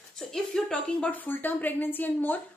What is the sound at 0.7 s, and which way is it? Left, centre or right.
A woman's voice, left.